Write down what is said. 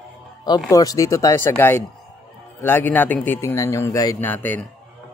Of course, dito tayo sa guide. Lagi nating titingnan yung guide natin.